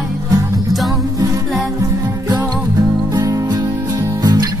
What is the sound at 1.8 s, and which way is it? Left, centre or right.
Music, right.